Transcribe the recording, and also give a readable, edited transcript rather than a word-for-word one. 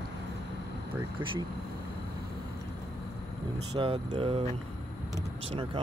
Very cushy. Inside the center